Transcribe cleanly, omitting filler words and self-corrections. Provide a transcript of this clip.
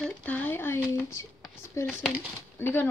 Tai aici, sper să... Adică nu.